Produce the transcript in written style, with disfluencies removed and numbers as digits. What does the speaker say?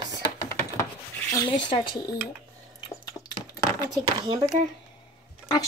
I'm going to start to eat. I'll take the hamburger.